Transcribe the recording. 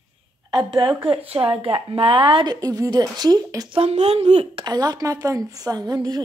I broke it, so I got mad. If you didn't see, it's from 1 week. I lost my phone from 1 week.